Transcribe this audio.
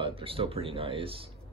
But they're still pretty nice.